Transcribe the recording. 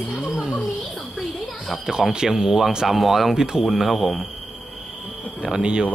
ครับเจ้าของเคียงหมูวังสามหมอต้องพิทูลนะครับผม แต่วันนี้อยู่